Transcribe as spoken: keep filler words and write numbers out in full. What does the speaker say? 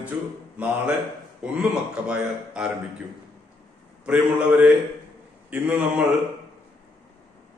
നാളെ ഒന്ന് മക്കബായർ ആരംഭിക്കും. പ്രിയമുള്ളവരെ, ഇന്ന് നമ്മൾ